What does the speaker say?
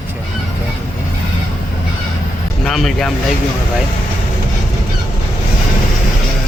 નામે જામ થઈ ગયું હે ભાઈ.